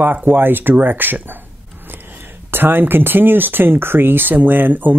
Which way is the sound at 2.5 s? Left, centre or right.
Right.